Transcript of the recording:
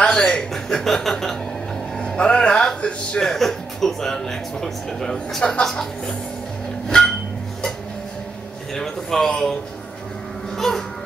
Having. I don't have this shit. Pulls out an Xbox controller. Hit him with the pole.